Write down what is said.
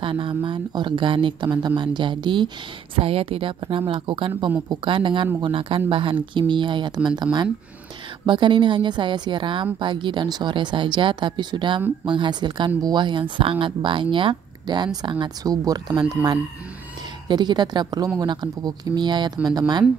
Tanaman organik teman-teman. Jadi saya tidak pernah melakukan pemupukan dengan menggunakan bahan kimia ya teman-teman. Bahkan ini hanya saya siram pagi dan sore saja, tapi sudah menghasilkan buah yang sangat banyak dan sangat subur teman-teman. Jadi kita tidak perlu menggunakan pupuk kimia ya teman-teman.